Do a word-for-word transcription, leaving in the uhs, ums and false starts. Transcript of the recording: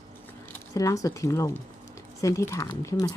เส้นล่างสุดทิ้งลง เส้นที่ฐานขึ้นมา